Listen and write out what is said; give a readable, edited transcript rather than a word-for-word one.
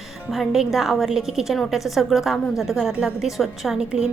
भांडे एकदा आवरले की किचन ओट्याचं सगळं काम होऊन जातं. घरातलं अगदी स्वच्छ आणि क्लीन.